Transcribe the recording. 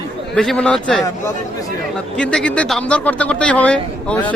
বেশি মনে হচ্ছে? না, কিনতে কিনতে দাম দর করতে করতেই হবে অবশ্যই।